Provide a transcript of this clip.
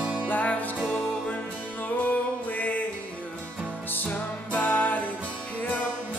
Life's going nowhere. Somebody help me.